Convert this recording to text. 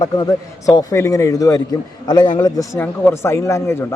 നടക്കുന്നത് സോഫയിൽ ഇങ്ങനെ എഴുതുമായിരിക്കും, അല്ല ഞങ്ങൾ ജസ്റ്റ് ഞങ്ങൾക്ക് കുറച്ച് സൈൻ ലാംഗ്വേജ് ഉണ്ട്.